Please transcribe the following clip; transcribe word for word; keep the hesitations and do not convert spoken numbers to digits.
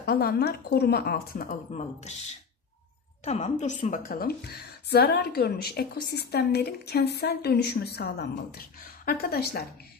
Alanlar koruma altına alınmalıdır. Tamam, dursun bakalım. Zarar görmüş ekosistemlerin kentsel dönüşümü sağlanmalıdır. Arkadaşlar,